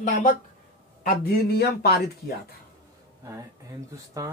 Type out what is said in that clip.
नामक अधिनियम पारित किया था? हिंदुस्तान।